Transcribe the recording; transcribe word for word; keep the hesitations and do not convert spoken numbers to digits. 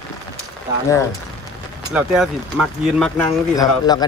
เนี่ย แล้วแต่สิมักยืนมักนั่งสินะครับ แล้วก็